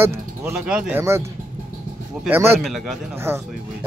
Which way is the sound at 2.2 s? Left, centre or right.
Centre.